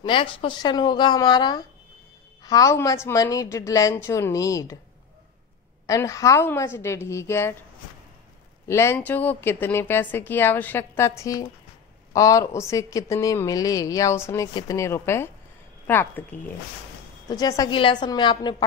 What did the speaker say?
Next question होगा हमारा, how much money did Lencho need and how much did he get? Lencho को कितने पैसे की आवश्यकता थी और उसे कितने मिले या उसने कितने रुपए प्राप्त किए। तो जैसा कि लेसन में आपने